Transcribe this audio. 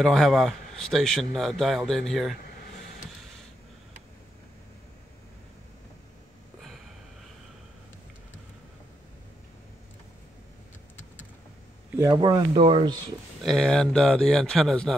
I don't have a station dialed in here. Yeah, we're indoors, and the antenna is not